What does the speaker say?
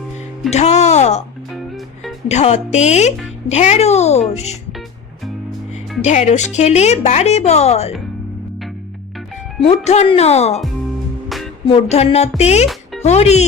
ঢ, ঢতে ঢেঁড়স, ঢেঁড়স খেলে বাড়ে বল। মূর্ধন্য, মূর্ধন্যতে হরিণ।